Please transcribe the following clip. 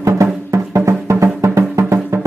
(no speech)